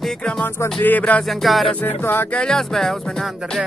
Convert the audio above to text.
I cremar uns quants llibres i encara sento aquelles veus ben endarrere.